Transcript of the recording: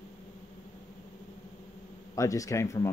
I just came from my